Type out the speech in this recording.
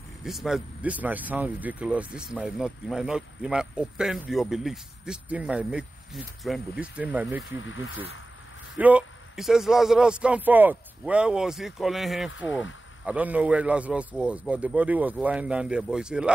This might sound ridiculous. This might not, you might open your beliefs. This thing might make you tremble. This thing might make you begin to, he says, "Lazarus, come forth." Where was he calling him from? I don't know where Lazarus was, but the body was lying down there. But he said,